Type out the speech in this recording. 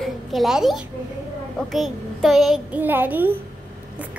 गिलहरी। ओके, तो ये गिलहरी।